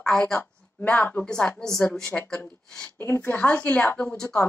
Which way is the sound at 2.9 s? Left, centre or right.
Left.